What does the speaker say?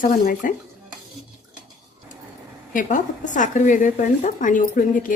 बनवायचा आहे. हे पहा, फक्त साखर वेगळेपर्यंत पाणी उकळून घेतले.